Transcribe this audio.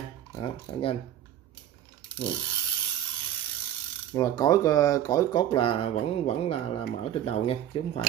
Đó, xả nhanh. Nhưng mà cối cốt là vẫn là mở trên đầu nha, chứ không phải.